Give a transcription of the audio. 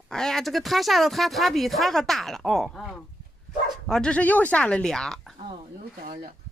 哎呀，这个他下的他比他还大了哦。啊，这是又下了俩。哦，又长了。